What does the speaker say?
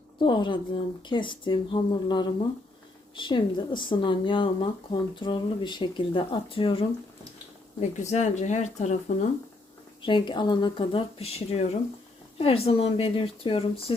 Doğradığım, kestiğim hamurlarımı şimdi ısınan yağıma kontrollü bir şekilde atıyorum ve güzelce her tarafını renk alana kadar pişiriyorum. Her zaman belirtiyorum. Siz